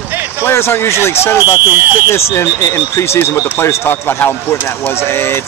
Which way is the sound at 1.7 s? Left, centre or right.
Right.